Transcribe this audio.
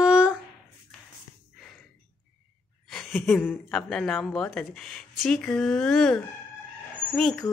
अपना नाम बहुत अच्छा, चीकू, मीकू।